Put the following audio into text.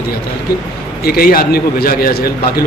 दिया था, लेकिन एक ही आदमी को भेजा गया जेल, बाकी।